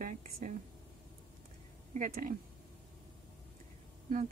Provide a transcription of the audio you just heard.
Back, so I got time. Not.